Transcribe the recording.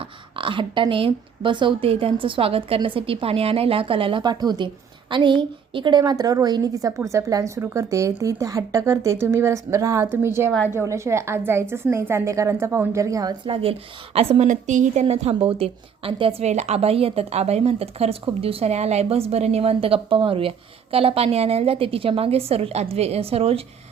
हट्टाने बसवते. त्यांचं स्वागत करण्यासाठी पाणी आणायला कलाला पाठवते. आणि इकडे मात्र रोहिणी तिचा पुढचा प्लॅन सुरू करते. ती हट्ट करते, तुम्ही बस राहा, तुम्ही जेवा, जेवल्याशिवाय आज जायचंच नाही, चांदेकरांचा पाहुणचार घ्यावाच लागेल, असं म्हणत तीही त्यांना थांबवते. आणि त्याच वेळेला आबाई येतात. आबाई म्हणतात, खरंच खूप दिवसाने आलाय, बस बरं, निवांत गप्पा मारूया. कला पाणी आणायला जाते, तिच्या मागेच सरोज.